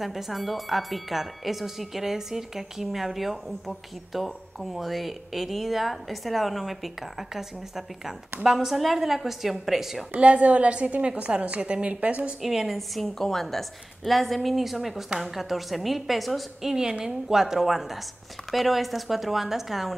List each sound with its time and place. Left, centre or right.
0.0 s speech: centre
10.1 s a woman's voice: right
11.9 s a woman's voice: right
12.4 s speech: centre
17.0 s a woman's voice: centre